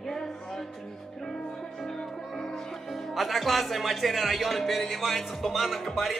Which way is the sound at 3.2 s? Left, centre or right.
Centre.